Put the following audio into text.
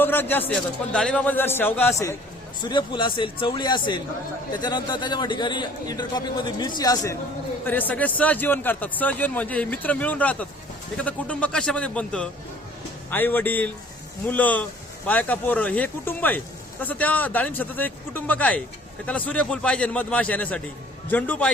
ग्राहक जास्त येतात. पण डाळिंबामध्ये जर शेवगा असेल, सूर्यफूल असेल, चवळी असेल, त्याच्यानंतर त्याच्या ठिकाणी इंटरक्रॉपिंगमध्ये मिरची असेल, तर हे सगळे सहजीवन करतात. सहजीवन म्हणजे हे मित्र मिळून राहतात. एखादं कुटुंब कशामध्ये बनतं? आई वडील, मुलं, बायका, पोरं हे कुटुंब आहे. तसं त्या डाळिंब शेताचं एक कुटुंब काय आहे? की त्याला सूर्यफूल पाहिजे मधमाश येण्यासाठी, झेंडू पाहिजे.